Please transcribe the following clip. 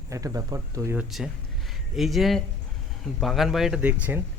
একটা ব্যাপার তৈরি হচ্ছে। এই যে বাগান বাড়িটা দেখছেন।